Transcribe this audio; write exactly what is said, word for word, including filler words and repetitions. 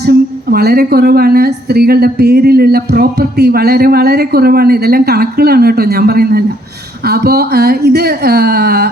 വളരെ കുറവാണ്. സ്ത്രീകളുടെ പേരിലുള്ള പ്രോപ്പർട്ടി വളരെ വളരെ കുറവാണ്. ഇതെല്ലാം കണക്കുകളാണ് കേട്ടോ, ഞാൻ പറയുന്നതല്ല. അപ്പോൾ ഇത്.